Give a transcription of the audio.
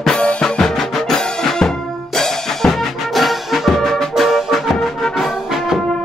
(no speech)